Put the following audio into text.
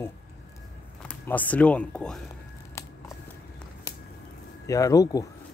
Масленку. Я руку.